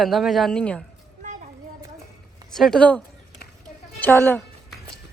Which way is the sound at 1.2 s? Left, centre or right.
Right.